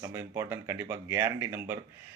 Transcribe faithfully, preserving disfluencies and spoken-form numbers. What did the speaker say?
ரொம்ப இம்பார்ட்டன்ட். கண்டிப்பாக guarantee number.